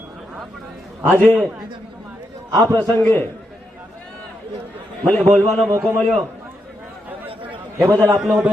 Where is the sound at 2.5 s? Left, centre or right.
Right.